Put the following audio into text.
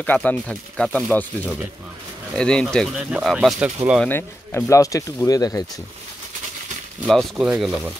কাতান blouse piece হবে। এই যে ইনটেক, বাসটা খোলা হয় নাই, আমি ব্লাউজটা একটু ঘুরিয়ে দেখাচ্ছি। ব্লাউজ কোথায় গেল আবার?